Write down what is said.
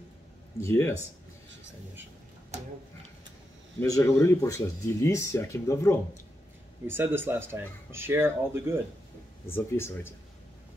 Yes. Конечно. Мы же говорили в прошлый раз, делись всяким добром. We said this last time. Share all the good. Записывайте.